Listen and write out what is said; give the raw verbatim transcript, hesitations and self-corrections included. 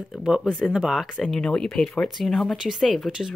What was in the box, and you know what you paid for it, so you know how much you saved, which is